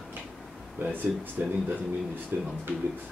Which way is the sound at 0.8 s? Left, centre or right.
Right.